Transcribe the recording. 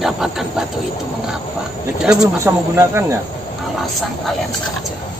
Dapatkan batu itu mengapa? Ya, kita belum bisa menggunakannya. Alasan kalian saja.